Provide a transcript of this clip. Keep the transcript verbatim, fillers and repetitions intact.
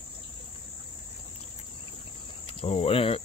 Oh,